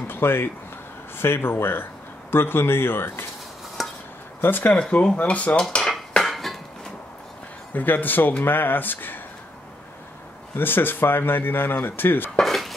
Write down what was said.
Plate, Faberware, Brooklyn, New York. That's kind of cool. That'll sell. We've got this old mask. And this says $5.99 on it too.